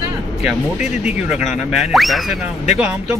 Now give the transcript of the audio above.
क्या मोटी दीदी क्यों रखना ना, मैं नहीं रखता ऐसे नाम। देखो हम तो।